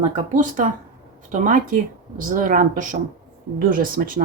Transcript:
Капуста в томаті з рантушем. Дуже смачна.